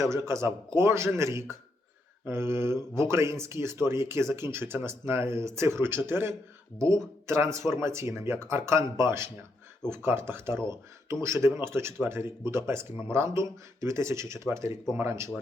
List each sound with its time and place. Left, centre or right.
0.0 s speech: right